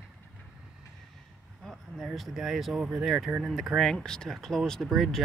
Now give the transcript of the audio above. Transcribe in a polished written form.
Oh, and there's the guys over there turning the cranks to close the bridge